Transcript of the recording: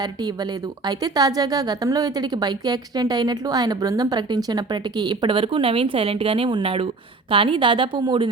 Clarity ఇవ్వలేదు. అయితే తాజాగా గతంలో ఇతడికి బైక్ యాక్సిడెంట్ అయినట్లు ఆయన బృందం ప్రకటించినప్పటికీ ఇప్పటివరకు నవీన్ సైలెంట్గానే ఉన్నాడు. కానీ దాదాపు 3